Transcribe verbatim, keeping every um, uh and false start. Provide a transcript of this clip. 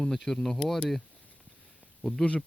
На Чорногорі. От дуже.